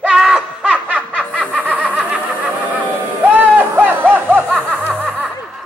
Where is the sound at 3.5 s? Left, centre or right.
Right.